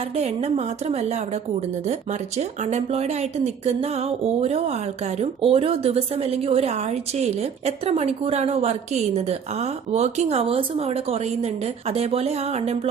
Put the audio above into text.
എണ്ണം മാത്രമല്ല അവിടെ കൂടുന്നത്, മറിച്ച് അൺഎംപ്ലോയിഡ് ആയിട്ട് നിൽക്കുന്ന ആ ഓരോ ആൾക്കാരും ഓരോ ദിവസം അല്ലെങ്കിൽ ഒരാഴ്ചയിൽ എത്ര മണിക്കൂറാണോ വർക്ക് ചെയ്യുന്നത് ആ വർക്കിംഗ് അവേഴ്സും അവിടെ കുറയുന്നുണ്ട്. അതേപോലെ ആ